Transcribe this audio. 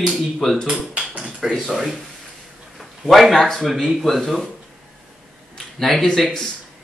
Equal to, I'm very sorry, Ymax will be equal to 96.